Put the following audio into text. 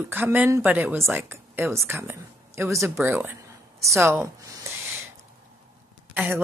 Coming, but it was like, it was coming. It was a brewing. So I